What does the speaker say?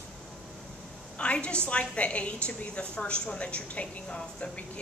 I just like the A to be the first one that you're taking off, the